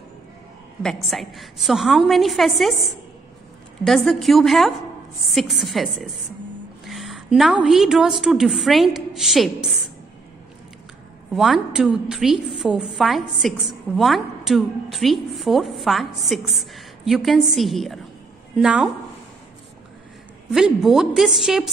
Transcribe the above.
Back side. So how many faces does the cube have? 6 faces. Now he draws two different shapes. 1, 2, 3, 4, 5, 6. 1, 2, 3, 4, 5, 6. You can see here. Now, will both these shapes